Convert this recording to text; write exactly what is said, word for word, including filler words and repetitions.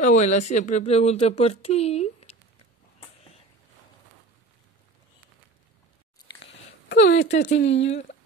Abuela siempre pregunta por ti. ¿Cómo está este niño?